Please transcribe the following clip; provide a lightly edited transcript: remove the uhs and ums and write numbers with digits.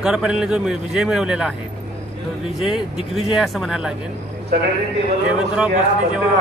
पॅनलने जो विजय मिळवलेला आहे तो विजय दिग्विजय असं म्हणायला लागेल. जयवंतराव भोसले जेव्हा.